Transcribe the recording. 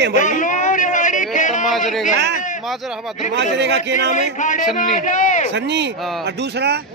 भाई? माजरे का। माजरा। माजरे का क्या नाम है? सन्नी। सन्नी। हाँ। और दूसरा?